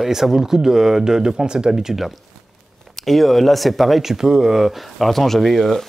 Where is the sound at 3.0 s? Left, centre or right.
Centre.